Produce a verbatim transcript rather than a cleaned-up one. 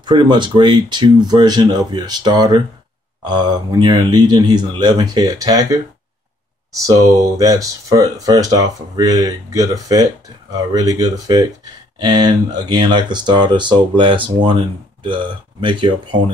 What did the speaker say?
Pretty much grade two version of your starter. Uh, when you're in Legion, he's an eleven K attacker. So that's fir- first off a really good effect, a really good effect. And again, like the starter, Soul Blast one and uh, make your opponent.